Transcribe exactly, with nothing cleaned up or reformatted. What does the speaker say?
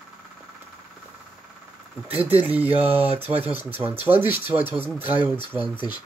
Dritte Liga zweitausendzweiundzwanzig, zweitausenddreiundzwanzig.